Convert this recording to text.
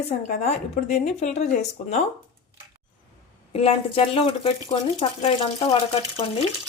చేసాం కదా, ఇప్పుడు దీన్ని ఫిల్టర్ చేసుకుందాం. ఇలాంటి జల్లు ఒకటి పెట్టుకొని చక్కగా ఇదంతా వడకట్టుకోండి.